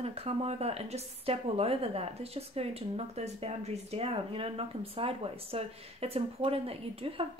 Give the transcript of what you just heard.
Going to come over and just step all over that. They're just going to knock those boundaries down, you know, knock them sideways. So it's important that you do have